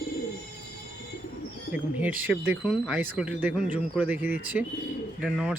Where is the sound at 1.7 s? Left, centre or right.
Centre.